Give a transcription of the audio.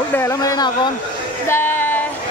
Đề năm nay nào con? Đề.